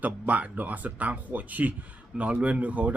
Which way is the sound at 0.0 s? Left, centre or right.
Right.